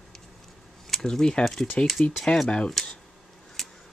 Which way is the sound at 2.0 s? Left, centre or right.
Left.